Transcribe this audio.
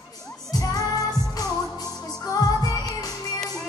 Здравствуй, сквозь годы и.